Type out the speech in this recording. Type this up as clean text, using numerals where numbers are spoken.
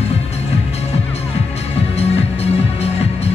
(no speech)